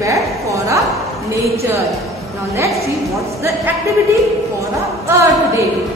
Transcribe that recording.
For our nature. Now let's see what's the activity for our Earth Day.